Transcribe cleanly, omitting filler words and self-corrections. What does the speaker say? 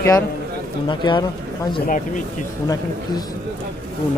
Yarim, 12,5 qancha? 12 200. 12 200.